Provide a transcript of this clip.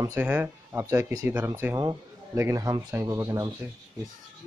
से है। आप चाहे किसी धर्म से हों, लेकिन हम साईं बाबा के नाम से इस।